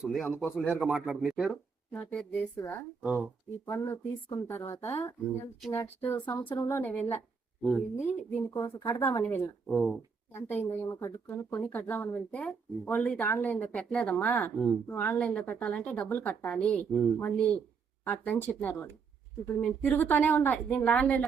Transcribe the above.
ఉంది. అందుకోసం నేరుగా మాట్లాడు. మీ పేరు? నా పేరు జేసుదా. ఈ పన్ను తీసుకున్న తర్వాత నెక్స్ట్ సంవత్సరంలో నేను వెళ్ళి దీనికోసం కడదామని వెళ్ళినా. ఎంత అయిందో ఏమో కట్టుకొని కొని కడదామని వెళ్తే వాళ్ళు ఇది ఆన్లైన్ లో పెట్టలేదమ్మా, నువ్వు ఆన్లైన్ లో పెట్టాలంటే డబ్బులు కట్టాలి మళ్ళీ అట్లని చెప్పినారు వాళ్ళు. ఇప్పుడు మేము తిరుగుతూనే ఉన్నా దీనిలో ఆన్లైన్ లో.